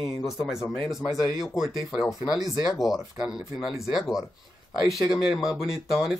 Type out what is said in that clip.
Gostou mais ou menos, mas aí eu cortei e falei, ó, finalizei agora, finalizei agora. Aí chega minha irmã bonitona e